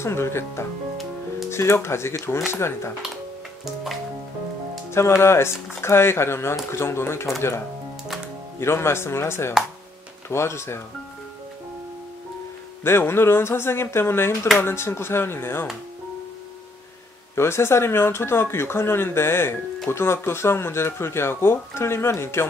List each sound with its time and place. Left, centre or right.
0.0 s speech: left
4.9 s speech: left
8.5 s speech: left
12.8 s speech: left
17.4 s speech: left